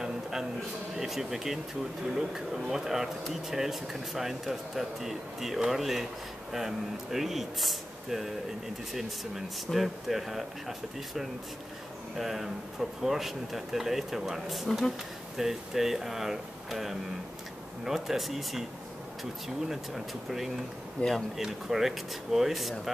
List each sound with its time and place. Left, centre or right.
0.0 s a sound: centre
0.9 s speech: centre
9.7 s speech: centre
19.7 s speech: centre
21.0 s speech: left
21.4 s speech: centre